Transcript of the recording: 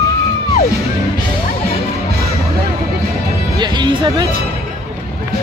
Il y a Elisabeth.